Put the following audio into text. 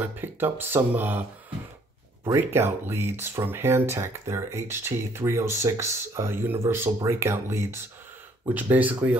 I picked up some breakout leads from Hantek, their HT306 universal breakout leads, which basically